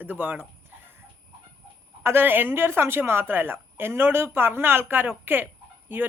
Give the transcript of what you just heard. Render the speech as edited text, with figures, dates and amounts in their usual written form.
ഇത് വേണം. അത് എൻ്റെ ഒരു സംശയം മാത്രമല്ല, എന്നോട് പറഞ്ഞ ആൾക്കാരൊക്കെ ഈ ഒരു